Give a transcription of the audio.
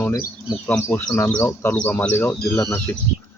मुक्काम पोस्ट नांदगाव, तालुका मालेगाव, जिल्हा नाशिक.